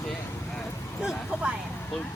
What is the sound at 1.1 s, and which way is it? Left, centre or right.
Vehicle, centre.